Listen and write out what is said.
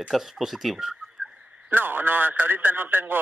Casos positivos. No, hasta ahorita no tengo.